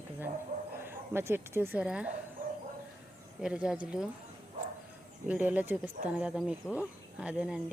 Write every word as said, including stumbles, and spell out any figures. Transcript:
మా చెట్టు చూసారా, విరజాజులు వీడియోలో చూపిస్తాను కదా మీకు, అదేనండి.